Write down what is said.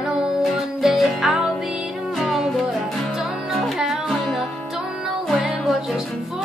Know one day I'll beat 'em all, but I don't know how and I don't know when, but just for